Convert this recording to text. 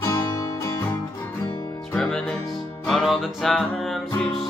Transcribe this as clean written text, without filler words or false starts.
Let's reminisce on all the times we've